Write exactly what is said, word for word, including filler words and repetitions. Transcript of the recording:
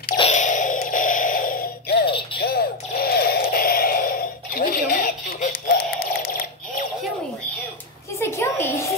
Go, go, go. You only Did you kill me? have two hits left. Game over Kill me. you. He said kill me.